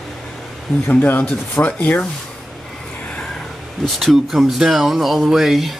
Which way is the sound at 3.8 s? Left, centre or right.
Centre.